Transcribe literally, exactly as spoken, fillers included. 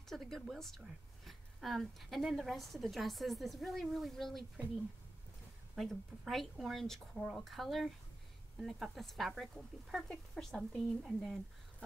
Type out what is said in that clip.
To the Goodwill store. Um, and then the rest of the dresses, this really, really, really pretty, like bright orange coral color. And I thought this fabric would be perfect for something. And then